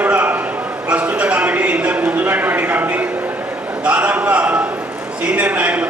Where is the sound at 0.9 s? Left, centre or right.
Centre.